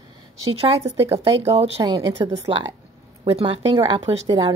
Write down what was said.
She tried to stick a fake gold chain into the slot. With my finger, I pushed it out.